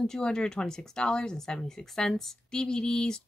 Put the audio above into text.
$226.76. DVDs,